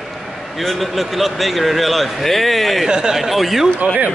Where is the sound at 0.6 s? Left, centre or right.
Centre.